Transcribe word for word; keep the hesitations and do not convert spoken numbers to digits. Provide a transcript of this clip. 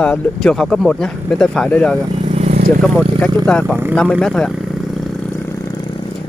Trường học cấp một nhé. Bên tay phải đây là trường cấp một, chỉ cách chúng ta khoảng năm mươi mét thôi ạ.